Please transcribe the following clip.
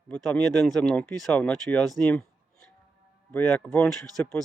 Bo tam jeden ze mną pisał, znaczy ja z nim, bo jak wąż chce.